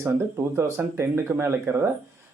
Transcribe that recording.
வந்து 2010க்கு மேலே இருக்கிறத.